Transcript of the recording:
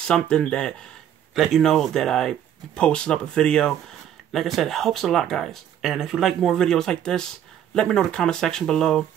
Something that let you know that I posted up a video. Like I said, it helps a lot, guys. And if you like more videos like this, let me know in the comment section below.